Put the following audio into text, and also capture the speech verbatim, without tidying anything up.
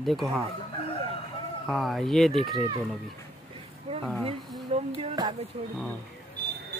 देखो, हाँ हाँ, ये देख रहे हैं दोनों भी। हाँ हाँ।